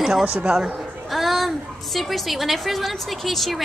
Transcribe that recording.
Tell us about her. Super sweet. When I first went up to the cage, she